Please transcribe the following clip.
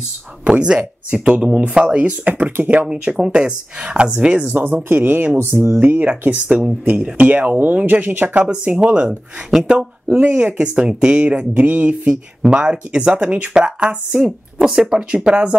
Pois é, se todo mundo fala isso, é porque realmente acontece. Às vezes nós não queremos ler a questão inteira e é onde a gente acaba se enrolando. Então, leia a questão inteira, grife, marque, exatamente para assim você partir para as